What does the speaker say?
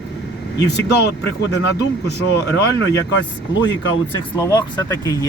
І завжди от приходить на думку, що реально якась логіка у цих словах все-таки є.